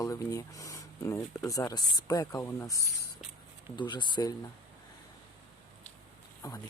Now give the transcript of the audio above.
Поливні. Зараз спека у нас дуже сильна. Вони.